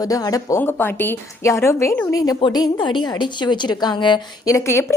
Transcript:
அட போங்க பாட்டி, யாரோ வேணும்னு என்ன போட்டு இந்த அடி அடிச்சு வச்சிருக்காங்க, எனக்கு எப்படி